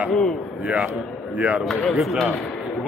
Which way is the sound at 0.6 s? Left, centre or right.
Centre.